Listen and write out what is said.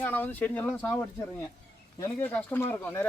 ஆனால் வந்து செடியெல்லாம் சாவடிச்சிடுறீங்க. எனக்கே கஷ்டமாக இருக்கும். நிறைய.